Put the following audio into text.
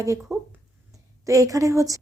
লাগে খুব। তো এখানে হচ্ছে।